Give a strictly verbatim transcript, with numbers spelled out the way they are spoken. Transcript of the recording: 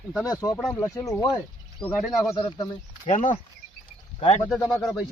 તમે સોપડામાં લખેલું હોય તો કાઢી નાખો તરત તમે. એમાં કાઢ. બધા જમા કરો પૈસા.